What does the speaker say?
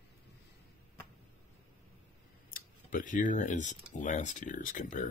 But here is last year's comparison.